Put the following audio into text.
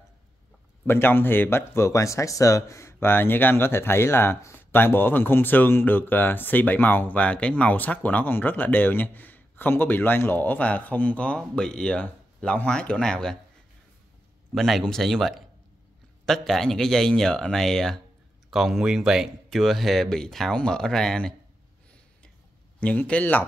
Bên trong thì Bách vừa quan sát sơ và như các anh có thể thấy là toàn bộ phần khung xương được xi bảy màu và cái màu sắc của nó còn rất là đều nha, không có bị loang lổ và không có bị lão hóa chỗ nào cả. Bên này cũng sẽ như vậy. Tất cả những cái dây nhợ này còn nguyên vẹn, chưa hề bị tháo mở ra này. Những cái lọc.